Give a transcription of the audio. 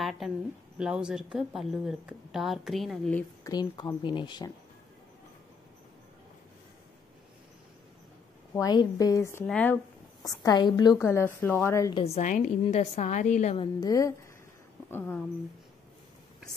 Pattern blouse இருக்குது, பல்லு இருக்குது. Dark green and leaf green combination. White பேஸில் sky blue colour floral design. இந்த சாரியில் வந்து.